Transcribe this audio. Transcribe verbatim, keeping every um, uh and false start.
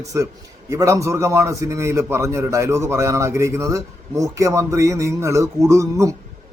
ഇവിടം സ്വർഗമാണ് സിനിമയിൽ പറഞ്ഞൊരു ഡയലോഗ് പറയാനാണ് ആഗ്രഹിക്കുന്നത്. മുഖ്യമന്ത്രി, നിങ്ങൾ കുടുങ്ങും.